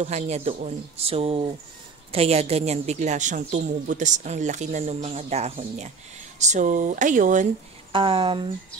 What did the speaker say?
Niya doon. So, kaya ganyan, bigla siyang tumubo, tas ang laki na ng mga dahon niya. So, ayun.